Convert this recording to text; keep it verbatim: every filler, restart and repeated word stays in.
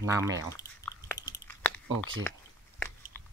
นาแมว โอเค